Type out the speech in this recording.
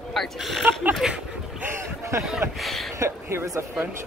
Artist. He was a French